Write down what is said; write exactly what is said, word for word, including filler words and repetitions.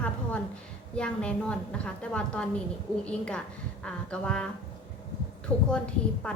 ภาพรอย่างแน่นอนนะคะ แต่ว่าตอนนี้นี่อุ๋งอิ๋งกะอ่าก็ว่า ทุกคนที่ปั่น